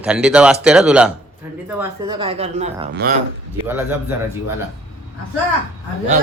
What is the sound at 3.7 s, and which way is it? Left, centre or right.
Speech, centre.